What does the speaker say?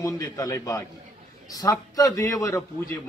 ಮುಂದೆ ತಲೆಬಾಗಿ ಸತ್ತ ದೇವರ ಪೂಜೆ.